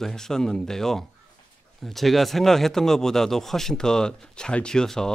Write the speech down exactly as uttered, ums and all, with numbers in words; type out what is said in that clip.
했었는데요. 제가 생각했던 것보다도 훨씬 더 잘 지어서.